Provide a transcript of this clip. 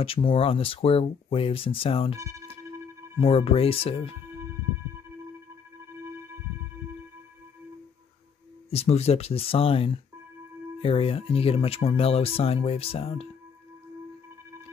Much more on the square waves and sound more abrasive. This moves up to the sine area and you get a much more mellow sine wave sound.